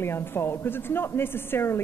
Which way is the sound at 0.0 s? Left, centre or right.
Left.